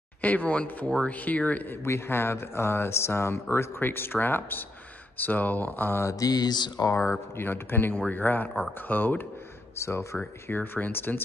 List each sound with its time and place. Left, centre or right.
0.2 s speech: left
1.9 s speech: left
6.0 s mantra: left
7.1 s speech: left
9.8 s speech: left
10.5 s speech: left